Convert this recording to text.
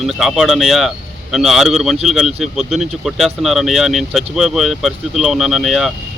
నన్ను కాపాడనయ్యా, నన్ను ఆరుగురు మనుషులు కలిసి పొద్దునుంచి కొట్టేస్తున్నారన్నయ్యా, నేను చచ్చిపోయే పరిస్థితుల్లో ఉన్నానన్నయ్యా.